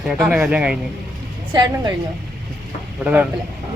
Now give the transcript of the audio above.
ചേട്ടന്റെ കല്യാണം കഴിഞ്ഞ്. ചേട്ടനും കഴിഞ്ഞോ? ഇവിടെ.